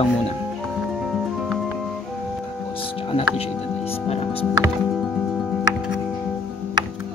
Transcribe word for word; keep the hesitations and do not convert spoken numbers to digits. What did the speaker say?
Lang muna. Tapos, tsaka natin siya ita-dice para mas madali.